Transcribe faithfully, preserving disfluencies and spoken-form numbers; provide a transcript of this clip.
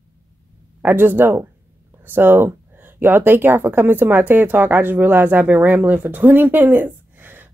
I just don't. So, y'all, thank y'all for coming to my TED Talk. I just realized I've been rambling for twenty minutes.